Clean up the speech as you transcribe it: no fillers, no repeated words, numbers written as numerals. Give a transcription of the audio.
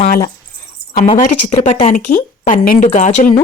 మాల. అమ్మవారి చిత్రపటానికి 12 గాజులను.